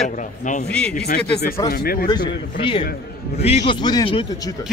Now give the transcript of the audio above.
Вие искате да се пращате оръжие. Вие, господин Чуйте, чуйте.